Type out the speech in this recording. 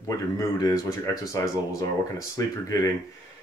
What your mood is, what your exercise levels are, what kind of sleep you're getting.